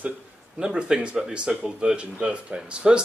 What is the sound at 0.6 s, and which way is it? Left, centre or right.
Speech, centre.